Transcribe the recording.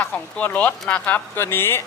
ของตัวรถนะครับ ตัวนี้